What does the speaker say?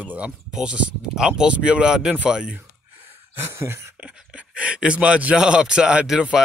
Look, I'm supposed to be able to identify you. It's my job to identify.